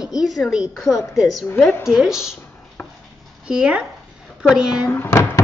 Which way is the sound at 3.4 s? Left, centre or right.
Centre.